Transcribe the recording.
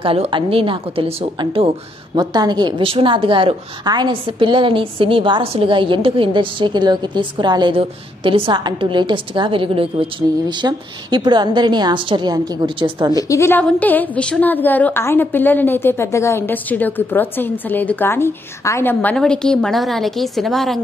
అన్నీ నాకు తెలుసు అంటూ మొత్తానికి విశ్వనాథ్ గారు ఆయన పిల్లలని సినీ వారసులుగా ఎందుకు ఇండస్ట్రీలోకి తీసుకురాలేదు తెలుసా అంటూ లేటెస్ట్ గా వెలుగులోకి వచ్చిన ఈ విషయం ఇప్పుడు అందరినీ ఆశ్చర్యానికి గురిచేస్తోంది. ఇదిలా ఉంటే విశ్వనాథ్ గారు ఆయన పిల్లలనైతే పెద్దగా ఇండస్ట్రీలోకి ప్రోత్సహించలేదు. కానీ ఆయన మనవడికి మనవరాలకి సినిమా